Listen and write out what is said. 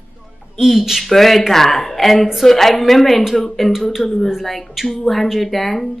Each burger. And so I remember in total it was like 200 and.